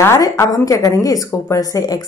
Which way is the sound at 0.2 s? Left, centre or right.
Left.